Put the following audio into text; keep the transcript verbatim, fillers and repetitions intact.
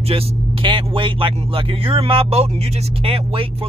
Just can't wait, like, like you're in my boat and you just can't wait for